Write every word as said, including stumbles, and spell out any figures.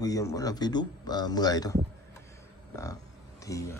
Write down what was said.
Ghi vẫn là vê đúp mười thôi. Đó. Thì.